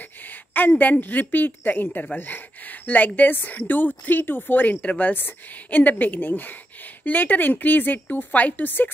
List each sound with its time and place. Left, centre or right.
0.3 s speech: left